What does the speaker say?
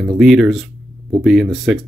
And the leaders will be in the 6th